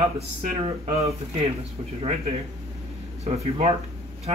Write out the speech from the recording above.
The center of the canvas, which is right there. So if you mark